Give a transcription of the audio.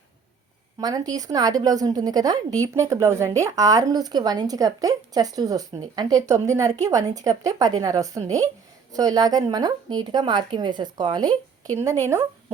మనం తీసుకున్న ఆది బ్లౌజ్ ఉంటుంది కదా, deep neck blouse అండి. ఆర్మ్ లూజ్కి 1 ఇంచ్ కప్పితే చెస్ట్ లూజ్ వస్తుంది. అంటే 9.5కి 1 ఇంచ్ కప్పితే 10.5 వస్తుంది. సో ఇలాగ మనం నీట్గా మార్కింగ్ వేసేసుకోవాలి. కింద నేను